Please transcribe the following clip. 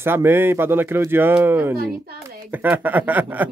Amém pra dona Cleudiane. Tá alegre.